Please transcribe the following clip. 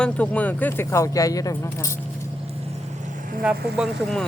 บิ่งทุกมื้อคือสิเข้าใจอยู่ดอกเนาะค่ะ สำหรับผู้เบิ่งทุกมื้อ